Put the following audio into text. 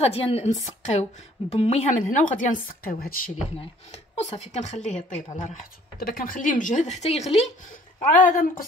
غادي نسقيو بميها من هنا وغادي نسقيو هادشي اللي هنايا وصافي. كنخليه يطيب على راحته. دابا كنخليه مجهد حتى يغلي، عاد نقص.